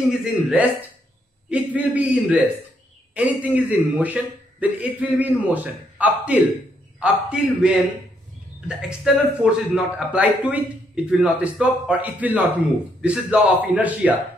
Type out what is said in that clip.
Is in rest, it will be in rest. Anything is in motion, then it will be in motion up till when the external force is not applied to it, it will not stop or it will not move. This is law of inertia.